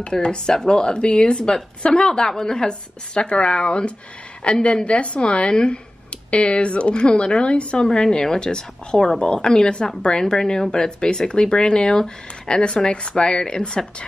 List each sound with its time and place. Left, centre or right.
0.0 s speech: left
3.2 s a woman's voice: left
5.5 s speech: left
6.3 s a woman's voice: left